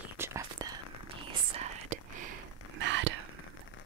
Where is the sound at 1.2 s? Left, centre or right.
Right.